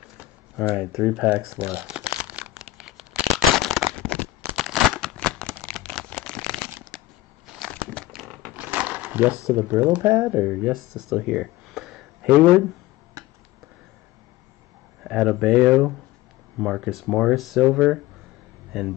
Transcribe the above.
All right, 3 packs left. Yes to the Brillo pad, or yes to still here? Hayward, Adebayo, Marcus Morris silver, and